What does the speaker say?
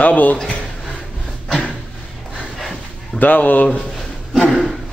Doubled. Doubled.